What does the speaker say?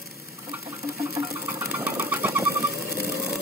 (no speech)